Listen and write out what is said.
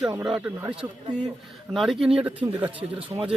আমরা একটা নারী শক্তি, নারীকে নিয়ে একটা থিম দেখাচ্ছি, যেটা সমাজে।